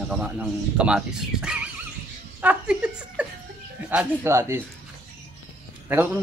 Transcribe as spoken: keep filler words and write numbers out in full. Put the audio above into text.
Ng, kama, ng kamatis. Atis. Atis ko, atis. Tagal ko.